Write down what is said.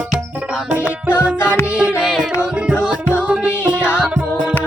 আমি তো জানি রে বন্ধু তুমি আপন।